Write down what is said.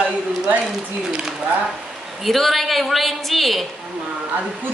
20 ரூபா, இஞ்சி 20 ரூபா. 20 ரூபாய்க்கா இவ்வளோ இஞ்சி? ஆமாம், அது.